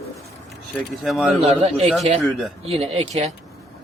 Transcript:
Şekli şemali Bunlar da bozuk kuşlar eke. tüyde. Yine eke.